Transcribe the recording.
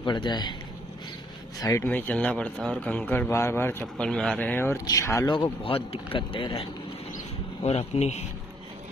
पड़ जाए, साइड में ही चलना पड़ता है। और कंकड़ बार बार चप्पल में आ रहे हैं और छालों को बहुत दिक्कत दे रहे हैं। और अपनी।